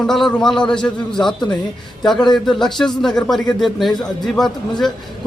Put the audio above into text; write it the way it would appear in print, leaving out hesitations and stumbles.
तोंडाला रुमाल लावल्याशिवाय तिथून जात नाही. त्याकडे इथं लक्षच नगरपालिकेत देत नाही अजिबात. म्हणजे.